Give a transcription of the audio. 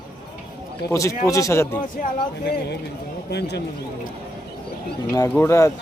25,000 দিই। না, গরুটা।